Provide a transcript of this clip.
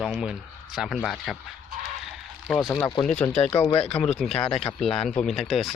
23,000 บาทครับ ก็สำหรับคนที่สนใจก็แวะเข้ามาดูสินค้าได้ครับร้านโฟมินแทรกเตอร์